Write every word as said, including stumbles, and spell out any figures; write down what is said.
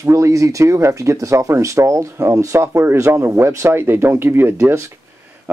It's really easy too. Have to get the software installed. Um, software is on their website. They don't give you a disc.